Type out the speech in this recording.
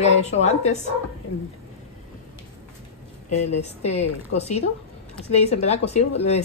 Había hecho antes el cocido, así le dicen, ¿verdad? Cocido, le